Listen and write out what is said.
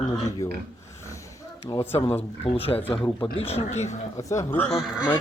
Відео. Оце у нас виходить група більшеньких, а це група.